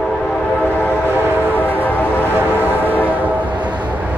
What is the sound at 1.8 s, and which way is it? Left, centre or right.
Train, left.